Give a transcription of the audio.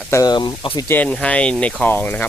เติมออกซิเจนให้ในคลองนะครับ